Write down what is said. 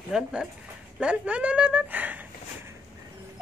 Lên lên lên lên lên lên lên.